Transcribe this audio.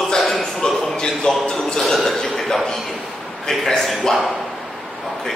在运输的空间中，这个无尘室的等级就可以比较低一点，可以 Class 1，啊，可以。